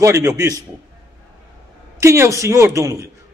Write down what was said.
Meu bispo? Quem é o senhor, dono?